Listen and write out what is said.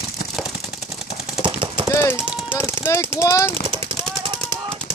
Okay, got a snake one.